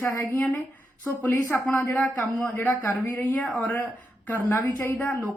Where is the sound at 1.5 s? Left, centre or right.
Left.